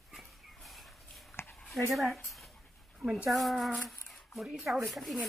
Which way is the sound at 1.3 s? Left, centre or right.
Left.